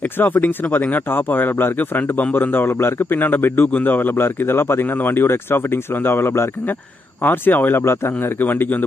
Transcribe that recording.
Extra ஃபிட்டிங்ஸ்னு பார்த்தீங்கன்னா top அவைலபிளாக இருக்குது, ஃப்ரண்ட் பம்பர் வந்து அவைலபிளாக இருக்குது, பின்னாடி பெட்டுக்கு வந்து அவைலபிளாக இருக்குது. இதெல்லாம் பார்த்தீங்கன்னா அந்த வண்டியோட எக்ஸ்ட்ரா ஃபிட்டிங்ஸில் வந்து அவைலபிளாக இருக்குங்க. ஆர்சி அவைலபிளாக தாங்க இருக்குது வண்டிக்கு வந்து.